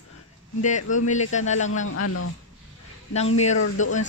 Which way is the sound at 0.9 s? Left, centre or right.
Left.